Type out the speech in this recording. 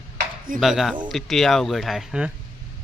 बघा किती अवघड आहे हं.